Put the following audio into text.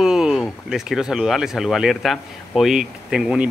Les quiero saludar, les saludo Alerta. Hoy tengo un